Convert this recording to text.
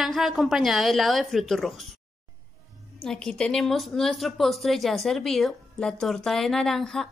Naranja acompañada de helado de frutos rojos. Aquí tenemos nuestro postre ya servido, la torta de naranja.